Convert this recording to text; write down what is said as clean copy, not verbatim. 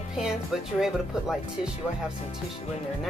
Pins, but you're able to put like tissue. I have some tissue in there now.